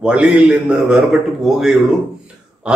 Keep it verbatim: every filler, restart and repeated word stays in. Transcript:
വള്ളിയിൽ നിന്ന് വേർപെട്ടു പോവുകയുള്ളൂ.